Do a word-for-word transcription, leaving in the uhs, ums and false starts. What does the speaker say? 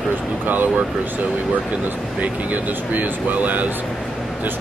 Blue collar workers, so we work in the baking industry as well as.